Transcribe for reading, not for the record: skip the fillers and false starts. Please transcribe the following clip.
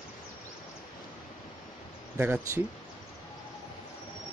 দেখাচ্ছি।